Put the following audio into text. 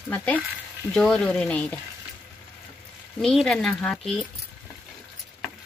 ಮತ್ತು ಜೋರುರಿನೇ ಇದೆ. ನೀರನ್ನು ಹಾಕಿ.